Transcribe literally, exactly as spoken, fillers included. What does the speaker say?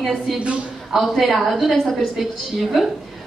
Sido alterado nessa perspectiva.